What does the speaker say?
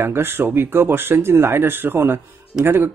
两个手臂、胳膊伸进来的时候呢，你看这个。